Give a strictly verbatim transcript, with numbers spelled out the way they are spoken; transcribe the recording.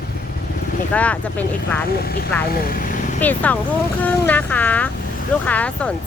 นี่ก็จะเป็นอีกร้านอีกลายหนึ่ง ปิดสองทุ่มครึ่งนะคะ ลูกค้าสน